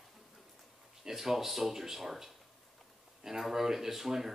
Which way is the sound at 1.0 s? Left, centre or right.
Centre.